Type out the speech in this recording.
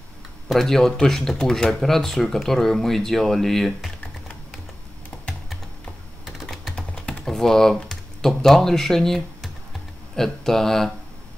Проделать точно такую же операцию, которую мы делали в top-down решении. Это